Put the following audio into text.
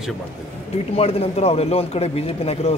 ಮಾಡ್ತಿದ್ದೀನಿ. ಟ್ವೀಟ್ ಮಾಡಿದ ನಂತರ ಅವರೆಲ್ಲೋ ಒಂದು ಕಡೆ ಬಿಜೆಪಿ ನಾಯಕರು.